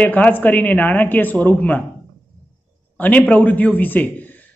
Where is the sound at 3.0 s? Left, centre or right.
Left.